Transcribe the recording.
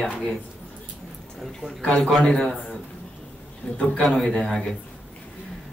ಹಾಗೆ ಕಳ್ಕೊಂಡಿರೋ ದುಃಖನೂ ಇದೆ ಹಾಗೆ.